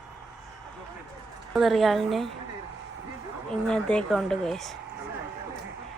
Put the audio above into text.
റിയാലിന് ഇങ്ങനത്തെയൊക്കെ ഉണ്ട് ഗൈസ്.